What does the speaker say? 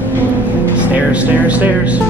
Stairs, stairs, stairs.